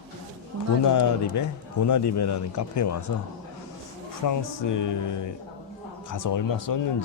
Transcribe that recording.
보나리베라는 카페에 와서 프랑스 가서 얼마 썼는지.